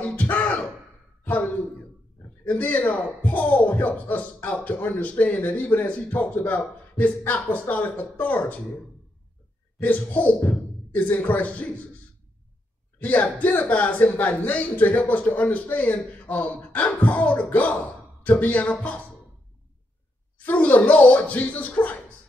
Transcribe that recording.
Eternal. Hallelujah. And then Paul helps us out to understand that even as he talks about his apostolic authority, his hope is in Christ Jesus. He identifies him by name to help us to understand, I'm called to God to be an apostle through the Lord Jesus Christ.